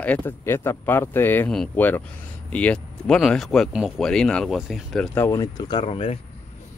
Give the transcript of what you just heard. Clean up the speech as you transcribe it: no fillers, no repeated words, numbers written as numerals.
Esta parte es un cuero. Y es, bueno, es como cuerina, algo así. Pero está bonito el carro, miren.